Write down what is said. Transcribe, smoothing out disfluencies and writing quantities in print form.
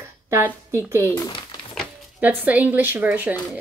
That's the English version.